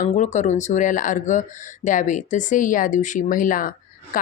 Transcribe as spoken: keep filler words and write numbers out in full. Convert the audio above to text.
आंघोळ करून सूर्याला अर्घ द्यावे. तसे या दिवशी महिला.